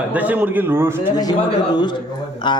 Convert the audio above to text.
দেশি মুরগির রোস্ট। দেশি মুরগির রোস্ট। আর।